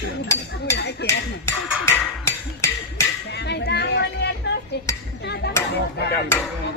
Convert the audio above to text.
ไม่จ้างมาเรียนเลย